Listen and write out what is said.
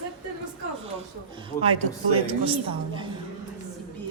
Ти розказував, що Ай, тут плитку ставлю.